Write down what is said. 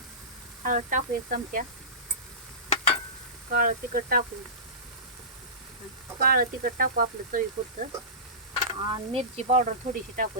हळद टाकू एक चमचा, काळं तिखट टाकू, काळं तिखट टाकू आपलं चवीपुरतं आणि मिरची पावडर थोडीशी टाकू.